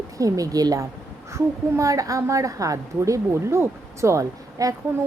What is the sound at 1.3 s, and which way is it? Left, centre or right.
A woman's voice, right.